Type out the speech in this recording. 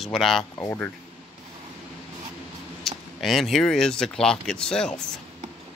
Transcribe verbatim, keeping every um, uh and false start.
Is what I ordered. And here is the clock itself.